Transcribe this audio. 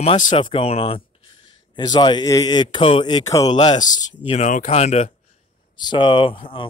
My stuff going on. It's like it coalesced, you know, kind of. So,